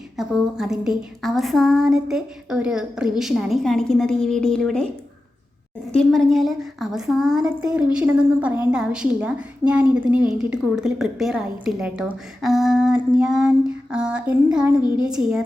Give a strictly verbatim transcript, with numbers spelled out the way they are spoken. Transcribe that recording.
അപ്പോൾ അതിന്റെ അവസാനത്തെ ഒരു റിവിഷനാണ് ഈ കാണിക്കുന്നത് ഈ വീഡിയോയിലൂടെ. സത്യം പറഞ്ഞാൽ അവസാനത്തെ റിവിഷൻ എന്നൊന്നും പറയേണ്ട ആവശ്യമില്ല. ഞാൻ ഇതിന് വേണ്ടിയിട്ട് കൂടുതൽ പ്രിപ്പയർ ആയിട്ടില്ല കേട്ടോ. ഞാൻ എന്താണ് വീഡിയോ ചെയ്യാ.